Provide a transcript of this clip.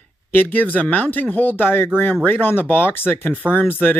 It gives a mounting hole diagram right on the box that confirms that